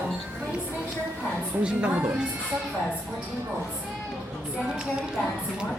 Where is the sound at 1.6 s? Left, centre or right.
Centre.